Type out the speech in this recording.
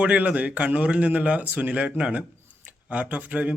കൂടെയുള്ളത് കണ്ണൂരിൽ നിന്നുള്ള സുനിലേട്ടനാണ്. Art of driving.